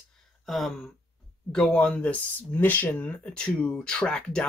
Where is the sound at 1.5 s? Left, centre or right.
Centre.